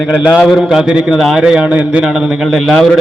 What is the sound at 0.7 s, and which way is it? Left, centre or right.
A man's voice, centre.